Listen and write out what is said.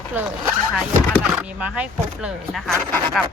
เลยนะคะยางอะไหล่มีมาให้ครบเลยนะคะสำหรับ